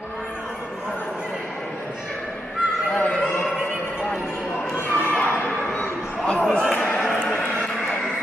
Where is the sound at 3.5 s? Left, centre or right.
Centre.